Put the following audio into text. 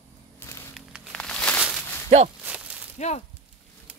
Jo. Ya.